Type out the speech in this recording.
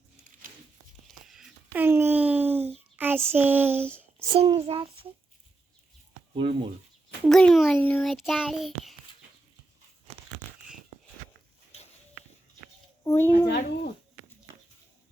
અને આ છે શેનું ઝાડ છે? ગુલમોલ. ગુલમોલનું ઝાડ. ગુલમોલ. ઝાડવું.